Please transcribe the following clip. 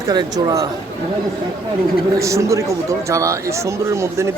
এক জোড়া সুন্দরী কবুতর, যারা এই সুন্দরের মধ্যে নিতে।